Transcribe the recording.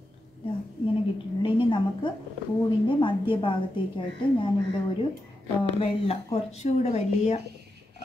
ഇങ്ങനെ കിട്ടിയിട്ടുണ്ട്. ഇനി നമുക്ക് പൂവിന്റെ മധ്യഭാഗത്തേക്കായിട്ട് ഞാനിവിടെ ഒരു വെള്ള കുറച്ചുകൂടെ വലിയ